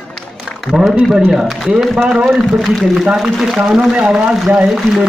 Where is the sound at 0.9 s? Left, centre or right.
Centre.